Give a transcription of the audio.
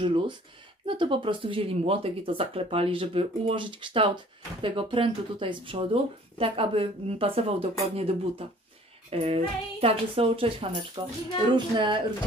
Luz, no to po prostu wzięli młotek i to zaklepali, żeby ułożyć kształt tego prętu tutaj z przodu, tak aby pasował dokładnie do buta. Także są, cześć Haneczko, różne.